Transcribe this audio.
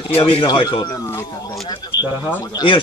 A végrehajtót. Tehát?